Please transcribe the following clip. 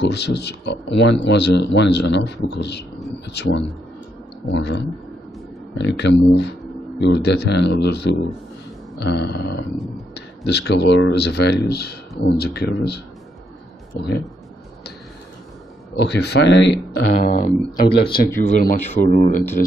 Course, one is enough because it's one run, and you can move your data in order to discover the values on the curves. Okay. Finally, I would like to thank you very much for your interest.